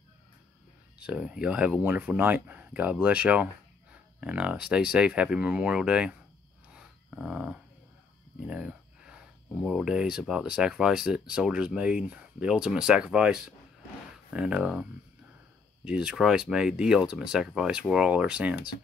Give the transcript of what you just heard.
So y'all have a wonderful night. God bless y'all. And stay safe. Happy Memorial Day. You know, Memorial Day is about the sacrifice that soldiers made, the ultimate sacrifice. And Jesus Christ made the ultimate sacrifice for all our sins.